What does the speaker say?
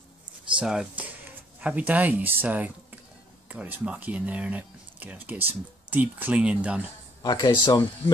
So happy days. So God, it's mucky in there, isn't it? Get some deep cleaning done. Okay, so I'm